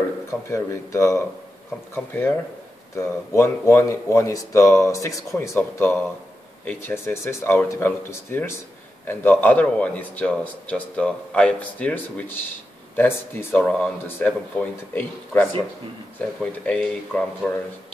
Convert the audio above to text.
Compare with the compare the one is the 6 coins of the HSSS, our developed steels, and the other one is just the IF steels, which density is around 7.8 gram per 7.8 gram per.